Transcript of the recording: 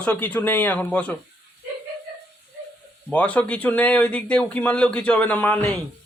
বসো, কিছু নেই এখন, বসো বসো, কিছু নেই। ওই দিক দিয়ে উকি মারলেও কিছু হবে না, মা নেই।